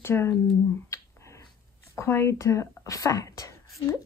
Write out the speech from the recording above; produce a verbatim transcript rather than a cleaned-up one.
Um, quite uh, fat.